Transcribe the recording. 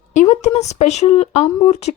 ಇವತ್ತಿನ ಸ್ಪೆಷಲ್ ಆಂಬೂರ್.